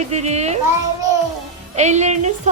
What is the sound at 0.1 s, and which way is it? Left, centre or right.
Speech, centre.